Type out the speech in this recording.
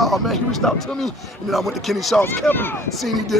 Oh man, he reached out to me, and then I went to Kenny Shaw's company, seen he did.